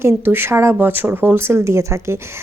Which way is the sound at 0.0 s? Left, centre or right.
Right.